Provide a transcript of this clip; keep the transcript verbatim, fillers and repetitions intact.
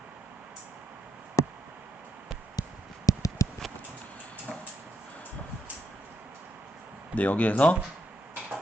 네, 여기에서.